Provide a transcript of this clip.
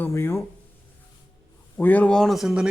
அமையும். உயர்வான சிந்தனை.